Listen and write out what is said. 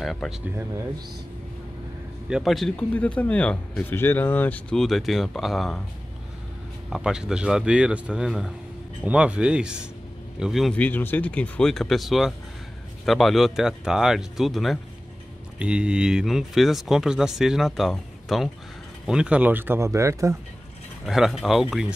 Aí a parte de remédios. E a parte de comida também, ó. Refrigerante, tudo. Aí tem a parte das geladeiras, tá vendo? Uma vez eu vi um vídeo, não sei de quem foi, que a pessoa trabalhou até a tarde, tudo, né? E não fez as compras da ceia de Natal. Então, a única loja que tava aberta era a Walgreens.